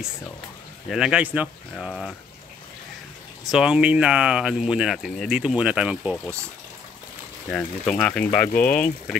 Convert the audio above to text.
So, yan lang guys, no? So ang main na ano muna natin, eh, dito muna tayo mag-focus. Yan, itong aking bagong.